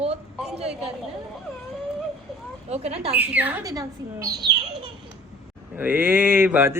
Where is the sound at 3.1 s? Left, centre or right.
Centre.